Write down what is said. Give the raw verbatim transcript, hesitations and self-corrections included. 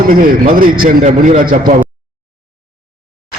மிகு மதுரையைச் சேர்ந்த முனிராஜ் அப்பா.